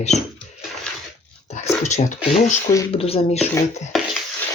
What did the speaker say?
Так, спочатку ложкою буду замішувати.